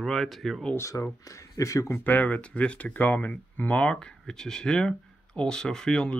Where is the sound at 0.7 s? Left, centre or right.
Left.